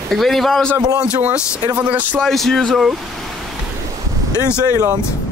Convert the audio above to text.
Ik weet niet waar we zijn beland, jongens. Een of andere sluis hier zo. In Zeeland.